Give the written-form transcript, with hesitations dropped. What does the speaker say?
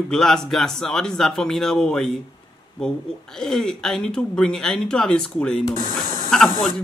Glass gas. What is that for me now, boy? But hey, I need to bring it. I need to have a school, you know. I thought.